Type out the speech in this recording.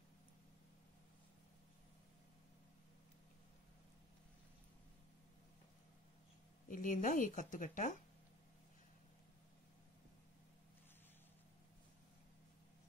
ಇಲ್ಲಿಂದ ಈ ಕತ್ತುಗಟ್ಟ.